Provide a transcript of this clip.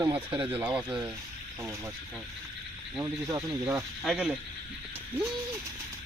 মাছ ছেড়ে দিয়ে লাভ আছে আমার মাছ। এর মধ্যে কিছু আছে নাকি দাদা? আই গেলে।